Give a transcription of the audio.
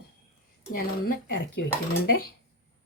ഞാനൊന്ന് ഇറക്കി വയ്ക്കുന്നുണ്ട്.